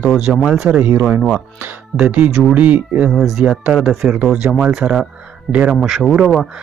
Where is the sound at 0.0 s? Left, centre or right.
Centre.